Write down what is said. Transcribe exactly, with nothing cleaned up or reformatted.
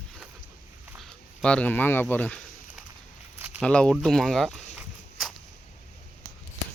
பாருங்கள் மாங்காய் பாருங்கள், நல்லா ஒட்டு மாங்காய்.